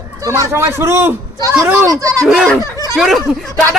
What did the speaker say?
তোমার সময় শুরু, শুরু, শুরু, শুরু।